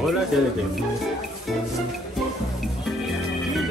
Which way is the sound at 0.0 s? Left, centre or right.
Centre.